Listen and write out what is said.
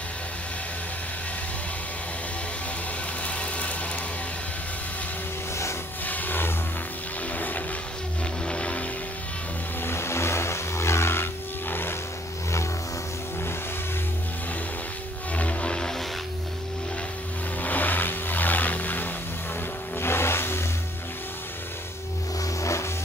(no speech)